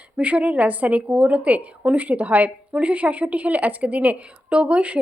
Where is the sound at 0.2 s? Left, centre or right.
Right.